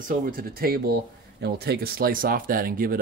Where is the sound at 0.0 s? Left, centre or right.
Right.